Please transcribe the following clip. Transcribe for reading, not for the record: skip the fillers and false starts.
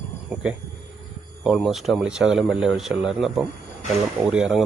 Okay, almost നമ്മൾ ഈ ശകലം വെള്ളം ഒഴിച്ചുള്ളായിരുന്നു. അപ്പം വെള്ളം ഊറി ഇറങ്ങും.